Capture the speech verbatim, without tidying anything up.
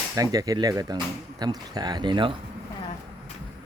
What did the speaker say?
หลังจากเฮ็ดแล้วก็ต้องทำสะอาดนี่เนาะ ค่ะ